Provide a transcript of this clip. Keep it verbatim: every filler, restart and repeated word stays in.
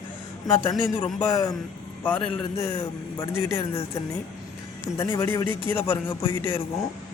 ஆனால் தண்ணி வந்து ரொம்ப பாறையிலேருந்து வடிஞ்சிக்கிட்டே இருந்தது தண்ணி. அந்த தண்ணி வடிய வடிய கீழே பாருங்கள் போய்கிட்டே இருக்கும்.